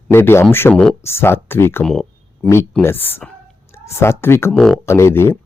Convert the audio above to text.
నేటి అంశము సాత్వికము, మీక్నెస్. సాత్వికము అనేది